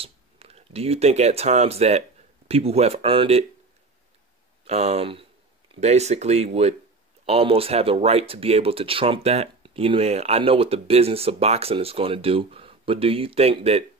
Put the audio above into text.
Do you think at times that people who have earned it basically would almost have the right to be able to trump that? You know, I know what the business of boxing is going to do, but do you think that